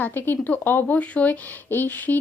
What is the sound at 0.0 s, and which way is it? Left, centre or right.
Speech, left.